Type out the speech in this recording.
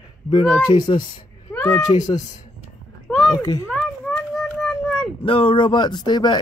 Better not chase us. Don't chase us. Run, okay. Run, run, run, run, run. No, robot, stay back.